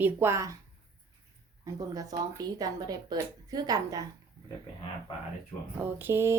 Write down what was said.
ปีกว่า อันพุ่นก็2 ปีคือกันบ่ได้เปิดคือกันจ้ะ ไม่ได้ไปหาปลาในช่วง โอเค